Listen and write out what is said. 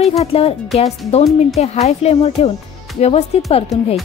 घातल्यावर गॅस 2 मिनिटे हाय फ्लेमवर ठेवून व्यवस्थित परतून घ्यायची.